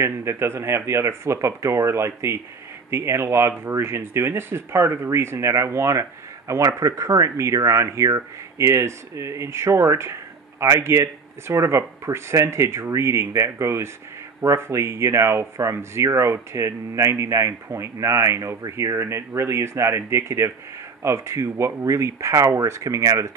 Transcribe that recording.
That doesn't have the other flip-up door like the analog versions do. And this is part of the reason that I want to put a current meter on here is, in short, I get sort of a percentage reading that goes roughly, you know, from 0 to 99.9 over here, and it really is not indicative of to what really power is coming out of the